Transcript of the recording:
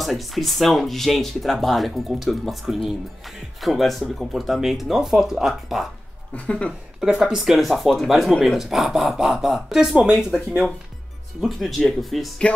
Essa descrição de gente que trabalha com conteúdo masculino, que conversa sobre comportamento, não a foto. Ah, pá. Eu quero ficar piscando essa foto em vários momentos. Pá, pá, pá, pá. Tem esse momento daqui, meu look do dia que eu fiz.